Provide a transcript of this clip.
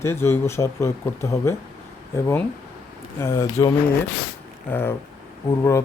জৈব সার প্রয়োগ করতে হবে এবং জমির উর্বরতা।